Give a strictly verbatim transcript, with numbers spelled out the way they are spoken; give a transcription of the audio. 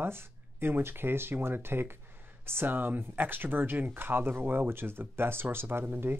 In which case you want to take some extra virgin cod liver oil, which is the best source of vitamin D.